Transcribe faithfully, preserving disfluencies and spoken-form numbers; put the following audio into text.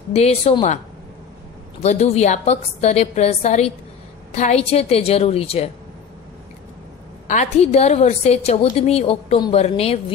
દેશોમાં વધુ વ્યાપક સ્તરે પ્રસારિત થાય છે તે જરૂરી છે. આથી દર વર્ષે ચૌદમી ઓક્ટોબરને.